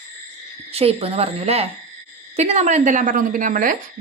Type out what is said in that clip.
Shape എന്ന് പറഞ്ഞു അല്ലേ? പിന്നെ നമ്മൾ എന്തെല്ലാം പറഞ്ഞു? പിന്നെ നമ്മൾ